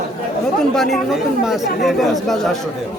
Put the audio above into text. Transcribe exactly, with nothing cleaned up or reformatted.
নতুন পানির নতুন মাছ, নীলগঞ্জ বাজার।